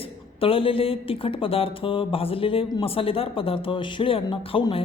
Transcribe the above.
तळलेले तिखट पदार्थ, भाजलेले मसालेदार पदार्थ, शिळे अन्न खाऊ नये.